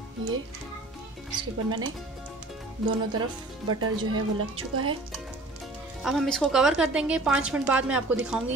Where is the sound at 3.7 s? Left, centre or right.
Right.